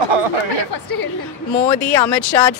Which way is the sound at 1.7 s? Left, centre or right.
Centre.